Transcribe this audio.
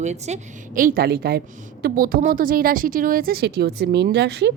রয়েছে এই তালিকায়। তো প্রথমত যেই রাশিটি রয়েছে সেটি হচ্ছে মীন রাশি।